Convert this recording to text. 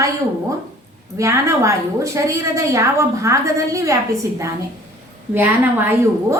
ವ್ಯಾನವಾಯು ಶರೀರದ ಯಾವ ಭಾಗದಲ್ಲಿ ವ್ಯಾಪಿಸಿದ್ದಾನೆ? ವ್ಯಾನವಾಯುವು.